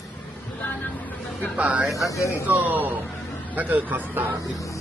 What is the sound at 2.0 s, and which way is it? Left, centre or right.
Speech, left.